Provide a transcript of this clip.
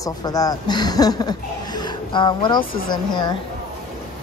For that. What else is in here?